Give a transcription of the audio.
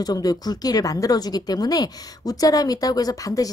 정도의 굵기를 만들어주기 때문에 웃자람이 있다고 해서 반드시